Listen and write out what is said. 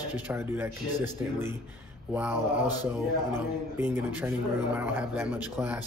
Just trying to do that consistently while also, being in the training room. I don't have that much class.